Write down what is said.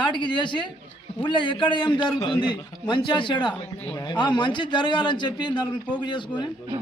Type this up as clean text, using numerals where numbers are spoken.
నాటికి చేసి ఊళ్ళో ఎక్కడ ఏం జరుగుతుంది, మంచిగా చెడా, ఆ మంచి జరగాలని చెప్పి నలుగురు పోగు చేసుకుని.